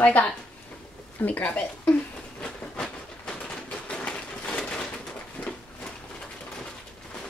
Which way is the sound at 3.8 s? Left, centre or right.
Left.